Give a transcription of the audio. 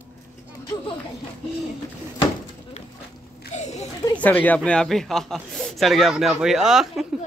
सड़ गया अपने आप ही, सड़ गया अपने आप ही।